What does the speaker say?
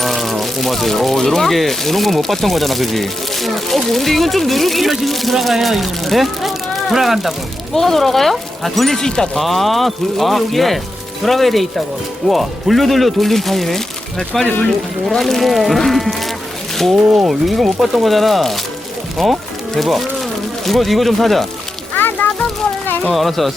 오, 맞아요. 요런 거 못 봤던 거잖아, 그지? 근데 이건 좀 누르기. 이거 지금 돌아가요, 이거는. 예? 돌아간다고. 뭐가 돌아가요? 아, 돌릴 수 있다고. 아, 여기에 돌아가야 돼 있다고. 우와, 돌려 돌려 돌림판이네. 빨리 돌려. 뭐라는 거야? 오, 이거 못 봤던 거잖아. 어? 대박. 이거 좀 사자. 아, 나도 볼래. 어, 알았어, 알았어.